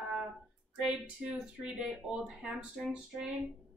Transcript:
Grade 2 3-day-old hamstring strain.